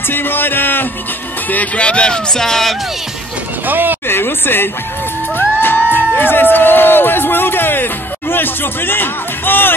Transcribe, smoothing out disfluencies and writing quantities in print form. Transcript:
Team rider. Big grab there from Sam. Oh, we'll see. Who's this? Oh, where's Will going? Where's dropping in? Oh,